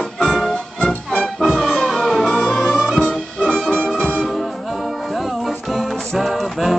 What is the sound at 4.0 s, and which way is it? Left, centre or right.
Music, left.